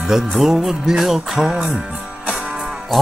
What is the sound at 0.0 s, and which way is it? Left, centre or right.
Music, centre.